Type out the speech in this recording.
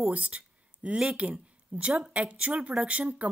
Post. लेकिन जब actual production